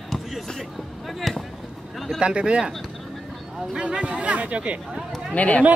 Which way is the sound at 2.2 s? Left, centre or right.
Right.